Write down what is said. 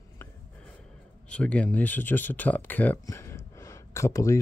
So again, this is just a top cap. A couple of these.